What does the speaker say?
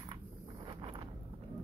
(no speech)